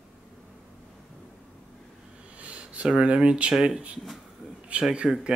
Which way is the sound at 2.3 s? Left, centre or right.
Right.